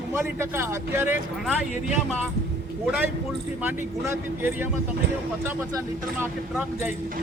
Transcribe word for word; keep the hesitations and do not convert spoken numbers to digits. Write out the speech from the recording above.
ચુમ્માલીસ ટકા અત્યારે ઘણા એરિયામાં કોડાઈ પુલથી માંડી ગુણાતીત એરિયામાં તમે પચાસ પચાસ લીટરમાં આખી ટ્રક જાય છે.